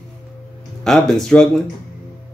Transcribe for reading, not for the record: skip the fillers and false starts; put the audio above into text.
I've been struggling.